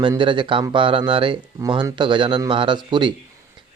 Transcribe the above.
मंदिराचे काम पाहणारे महंत गजानन महाराज पुरी.